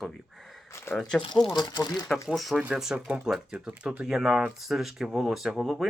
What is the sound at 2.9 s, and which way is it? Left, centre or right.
Speech, right.